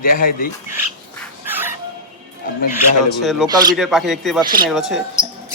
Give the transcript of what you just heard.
দেখাই দিই আপনার। এটা হচ্ছে লোকাল ব্রিডের পাখি দেখতে পাচ্ছেন, এগুলো হচ্ছে।